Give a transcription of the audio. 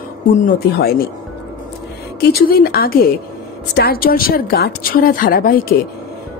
উন্নতি হয়নি। কিছুদিন আগে স্টার জলসার গাঁটছড়া ধারাবাহিকে।